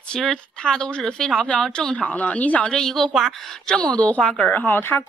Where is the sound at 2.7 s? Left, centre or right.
Centre; by 5.1 s left.